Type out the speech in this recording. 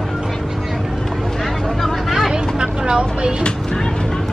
1គីឡូ2។